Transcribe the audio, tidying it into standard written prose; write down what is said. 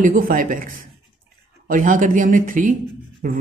लिखो 5x और यहाँ कर दिया हमने 3।